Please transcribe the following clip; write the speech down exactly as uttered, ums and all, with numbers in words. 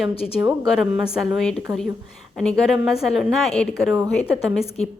ચમચી જેવો ગરમ મસાલો એડ કર્યો અને ગરમ મસાલો ના એડ કરવો હોય તો તમે સ્કીપ.